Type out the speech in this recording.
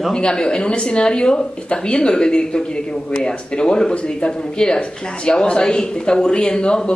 En cambio, en un escenario estás viendo lo que el director quiere que vos veas, pero vos lo puedes editar como quieras. Claro, si a vos ahí te está aburriendo, vos